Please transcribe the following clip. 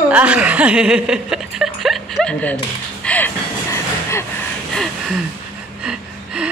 ไม่ได้เลย